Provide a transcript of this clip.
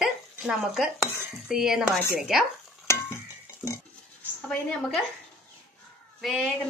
നമുക്ക് തീയെന്ന് മാറ്റി വെക്കാം. അപ്പൊ ഇനി നമുക്ക് വേഗം